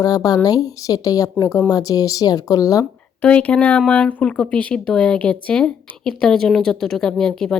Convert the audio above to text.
বানাই সেটাই আপনাকে মাঝে শেয়ার করলাম। তো এখানে আমার ফুলকপি সিদ্ধ হয়ে গেছে। ইফতারের জন্য যতটুকু আমি আর কি।